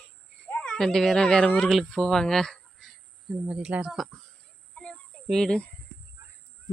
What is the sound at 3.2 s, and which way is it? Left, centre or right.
Speech, centre.